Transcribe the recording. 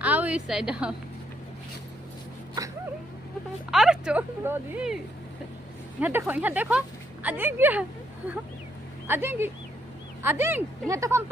आओ इस साइड आओ। अरे चोर यहाँ देखो, यहाँ देखो। अजिंक्य, अजिंक्य, अजिंक्य, यहाँ देखो।